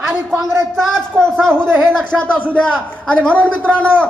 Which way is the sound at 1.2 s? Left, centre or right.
Centre.